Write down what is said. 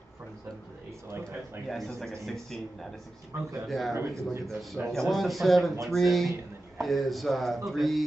From the 7 to the 8. So like Okay. Yeah, so it's like a 16 out of 16. Okay. Yeah, we could look at this. So Yeah, what's the 1, 7, 3 170 and then you have is 3.